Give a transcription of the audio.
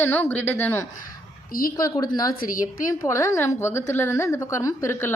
தெனோ greater தெனோ equal கொடுத்தனாலும் சரி, எப்பயும் போல தான் நமக்கு வகுத்துல இருந்து அந்த பக்கம் வரும்போது பெருக்கல்.